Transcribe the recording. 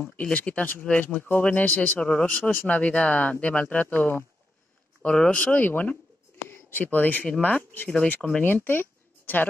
Y les quitan sus bebés muy jóvenes, es horroroso, es una vida de maltrato horroroso y bueno, si podéis firmar, si lo veis conveniente, Charo.